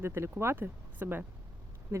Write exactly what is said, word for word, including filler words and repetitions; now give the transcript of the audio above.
Йдете лікувати себе. Не.